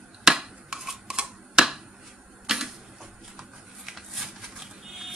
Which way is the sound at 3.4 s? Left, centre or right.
Centre.